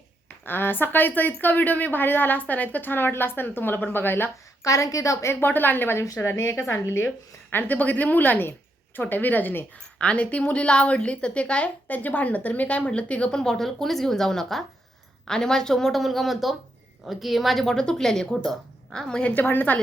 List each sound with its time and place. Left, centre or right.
0.4 s a woman's voice: left
4.6 s a woman's voice: left
5.3 s a woman's voice: left
6.1 s a woman's voice: left
7.5 s a woman's voice: left
9.7 s a woman's voice: centre
19.2 s a woman's voice: left